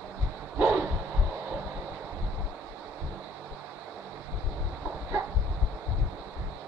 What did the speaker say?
(no speech)